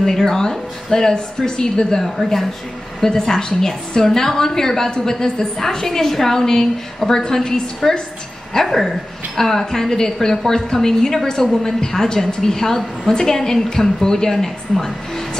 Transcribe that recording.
Later on, let us proceed with the sashing, yes. So now on, we are about to witness the sashing and crowning of our country's first ever candidate for the forthcoming Universal Woman pageant to be held once again in Cambodia next month. So